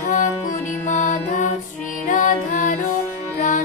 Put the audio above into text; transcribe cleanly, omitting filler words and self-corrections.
করি মাধা শ্রী রাধারো প্রাণ।